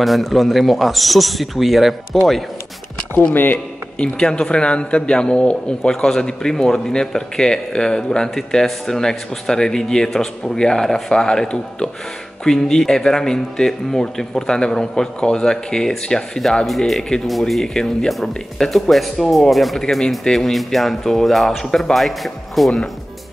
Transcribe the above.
Lo andremo a sostituire. Poi come impianto frenante abbiamo un qualcosa di prim'ordine, perché durante i test non è che si può stare lì dietro a spurgare, a fare tutto, quindi è veramente molto importante avere un qualcosa che sia affidabile e che duri e che non dia problemi. Detto questo, abbiamo praticamente un impianto da superbike con